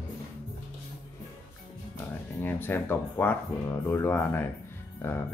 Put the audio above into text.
Đấy, anh em xem tổng quát của đôi loa này.